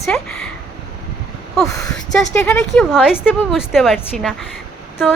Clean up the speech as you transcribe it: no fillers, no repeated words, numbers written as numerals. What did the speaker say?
উফ, জাস্ট এখানে কি ভয়েস দেবো বুঝতে পারছি না। তো।